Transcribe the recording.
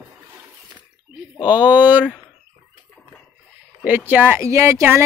और ये चैलेंज।